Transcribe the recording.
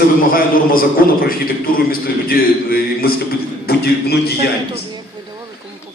Вимагає норма закону про архітектуру і містобудівну діяльність.